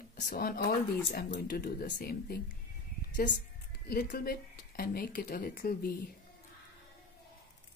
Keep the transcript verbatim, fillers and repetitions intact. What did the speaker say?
So on all these I'm going to do the same thing, just little bit and make it a little V.